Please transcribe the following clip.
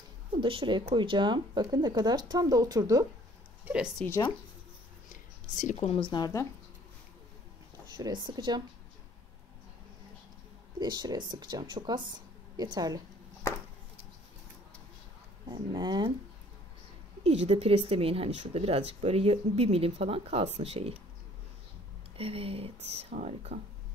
Bunu da şuraya koyacağım. Bakın ne kadar tam da oturdu. Presleyeceğim. Silikonumuz nerede? Şuraya sıkacağım. Bir de şuraya sıkacağım. Çok az. Yeterli. Hemen. İyice de preslemeyin. Hani şurada birazcık böyle bir milim falan kalsın şeyi. Evet. Harika.